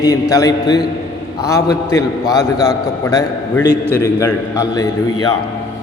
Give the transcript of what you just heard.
தலைப்பு, ஆபத்தில் பாதுகாக்கப்பட விழித்திருங்கள். அல்லேலூயா.